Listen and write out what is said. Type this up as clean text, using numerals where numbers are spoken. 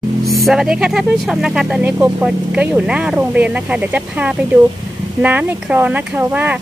สวัสดีค่ะท่านผู้ชมนะคะ ตอนนี้ครูพลก็อยู่หน้าโรงเรียนนะคะ เดี๋ยวจะพาไปดูน้ำในคลองนะคะว่า